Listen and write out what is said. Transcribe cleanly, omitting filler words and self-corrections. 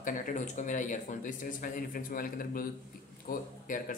Connected हो चुका मेरा ईयरफोन। तो इस तरह से friends Infinix mobile के अंदर ब्लूटूथ को पेयर कर।